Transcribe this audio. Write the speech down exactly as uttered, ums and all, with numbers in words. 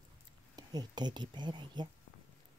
Hey, teddy bear, yeah.